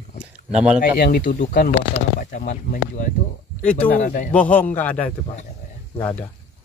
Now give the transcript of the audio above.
Nama lengkap yang dituduhkan bahwa Pak Camat menjual itu bohong, nggak ada itu Pak. Nggak ada.